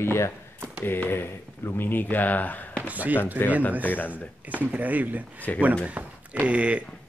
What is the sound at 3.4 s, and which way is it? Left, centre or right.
Speech, left.